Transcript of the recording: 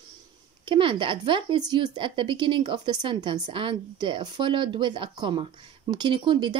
كمان the adverb is used at the beginning of the sentence and followed with a comma. ممكن يكون بداية.